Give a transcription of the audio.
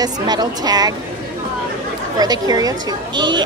This metal tag for the Curio 2E.